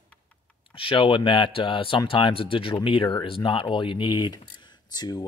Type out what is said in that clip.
Showing that sometimes a digital meter is not all you need to